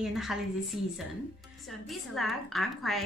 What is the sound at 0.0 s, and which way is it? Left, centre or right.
Speech, centre.